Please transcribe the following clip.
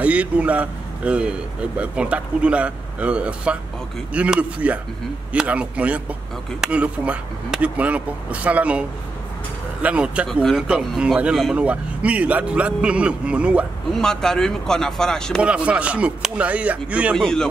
Ye ɖona contact kudo na efa. Ye ne le ƒu ya, ye la nɔ kpɔlia kpɔ. Ne le ƒu ma, ye kpɔlia nɔ kpɔ. Efa la nɔ tsaki wo ŋutɔ hun wa ne lãme ne wa. Nu ye la ɖu la gblẽ nu le hume ne wa. Ŋma ta ɖe mi kɔna fa ɖe asi me. Kɔna fa ɖe asi me ƒuna ye ya. Ye be.